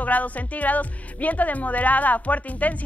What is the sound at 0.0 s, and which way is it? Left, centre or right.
Speech, left.